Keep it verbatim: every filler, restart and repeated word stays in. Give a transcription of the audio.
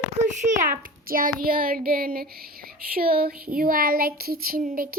Kuşu yapacağız gördüğünüz şu yuvarlak içindeki.